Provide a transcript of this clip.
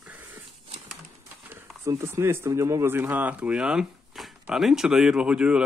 Viszont azt néztem ugye a magazin hátulján, már nincs odaírva, hogy ő.